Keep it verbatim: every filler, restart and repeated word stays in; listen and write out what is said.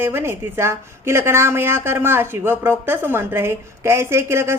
नेतीचा. किलक नाम या कर्मा शिव प्रोक्त सुमंत्र हे. कैसे किलक.